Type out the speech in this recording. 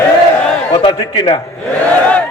কথা ঠিক কিনা?